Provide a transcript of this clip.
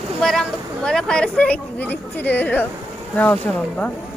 Kumbaramda kumbara parası biriktiriyorum. Ne alacaksın ondan?